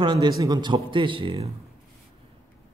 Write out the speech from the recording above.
하는 데서 이건 접대시예요.